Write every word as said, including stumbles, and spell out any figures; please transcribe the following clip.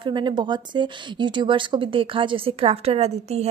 फिर मैंने बहुत से यूट्यूबर्स को भी देखा, जैसे क्राफ्टर अदिति है।